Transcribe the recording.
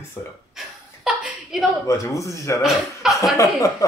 했어요. 이런 맞아, 웃으시잖아요. 아니.